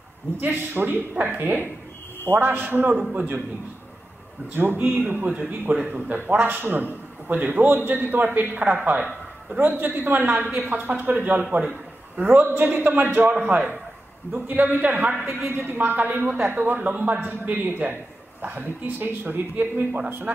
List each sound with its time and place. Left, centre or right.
0.4 s a man's voice: right
2.3 s a man's voice: right
4.6 s a man's voice: right
5.7 s a man's voice: right
15.2 s a man's voice: right
17.2 s a man's voice: right